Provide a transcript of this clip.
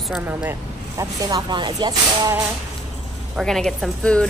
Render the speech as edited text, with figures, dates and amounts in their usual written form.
Store moment. Got the same outfit on as yesterday. We're gonna get some food.